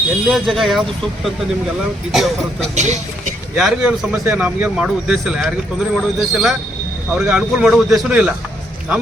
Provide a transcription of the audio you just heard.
ಎಲ್ಲೇ ಜಾಗ ಯಾವುದು ಸೂಕ್ತ ಅಂತ ನಿಮಗೆಲ್ಲ ಬೀದಿ ವ್ಯಾಪಾರ ತರಿಸ್ತೀವಿ. ಯಾರಿಗೂ ಏನು ಸಮಸ್ಯೆ, ನಮಗೇನು ಮಾಡೋ ಉದ್ದೇಶ ಇಲ್ಲ, ಯಾರಿಗೂ ತೊಂದರೆ ಮಾಡೋ ಉದ್ದೇಶ ಇಲ್ಲ, ಅವ್ರಿಗೆ ಅನುಕೂಲ ಮಾಡೋ ಉದ್ದೇಶನೂ ಇಲ್ಲ. ನಮ್ಮ.